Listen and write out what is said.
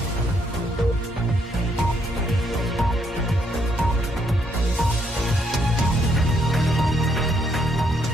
(no speech)